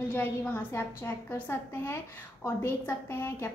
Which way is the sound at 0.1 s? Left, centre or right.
Left.